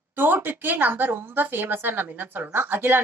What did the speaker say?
தோட்டுக்கே நம்ம ரொம்ப ஃபேமஸா நம்ம என்ன சொல்லணும்னா அகிலா.